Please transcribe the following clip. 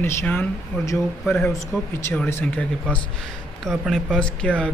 निशान और जो ऊपर है उसको पीछे वाली संख्या के पास। तो अपने पास क्या आ